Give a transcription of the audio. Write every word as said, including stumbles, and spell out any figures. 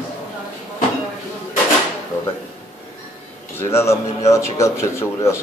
No tak Zina na mě měla čekat před soudem, já.